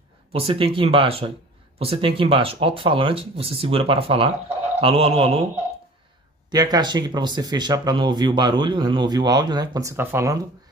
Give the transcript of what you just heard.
Você tem aqui embaixo, ó. Você tem aqui embaixo alto-falante, você segura para falar. Alô, alô, alô. Tem a caixinha aqui para você fechar para não ouvir o barulho, né? Não ouvir o áudio, né? Quando você está falando.